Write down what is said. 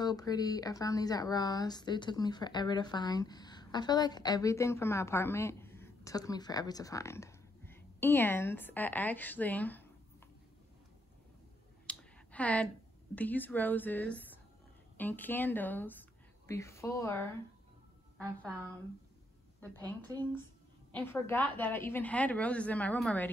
So pretty. I found these at Ross. They took me forever to find. I feel like everything from my apartment took me forever to find. And I actually had these roses and candles before I found the paintings and forgot that I even had roses in my room already.